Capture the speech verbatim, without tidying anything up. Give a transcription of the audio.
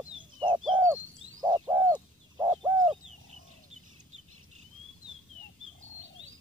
(no speech)